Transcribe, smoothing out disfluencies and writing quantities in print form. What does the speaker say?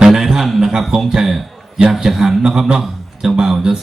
หลายๆ ท่านนะครับ คงจะอยากจะหันนะครับเนาะ เจ้าบ่าวเจ้า